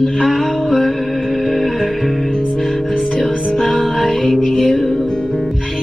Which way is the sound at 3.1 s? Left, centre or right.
Left.